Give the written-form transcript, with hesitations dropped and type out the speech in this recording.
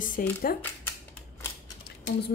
Receita. Vamos